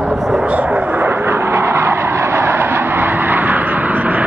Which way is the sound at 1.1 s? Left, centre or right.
Right.